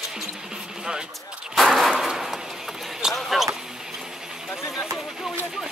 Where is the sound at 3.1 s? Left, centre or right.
Centre.